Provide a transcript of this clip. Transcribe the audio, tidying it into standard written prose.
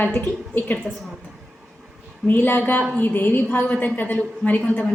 వాటికి ఇక్కడితో సమాప్తం. మీలాగా ఈ దేవి భాగవతం కథలు మరికొంతమంది.